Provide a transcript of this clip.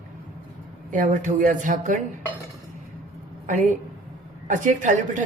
यावर ठेवूया झाकण आणि अशी एक थालीपीठाची.